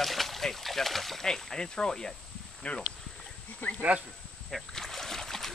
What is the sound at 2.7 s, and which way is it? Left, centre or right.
Speech, left.